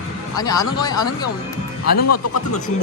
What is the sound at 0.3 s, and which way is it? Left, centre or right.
Speech, centre.